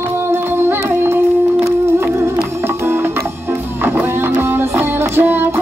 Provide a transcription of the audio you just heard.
Wanna marry you. When I'm gonna stand a child.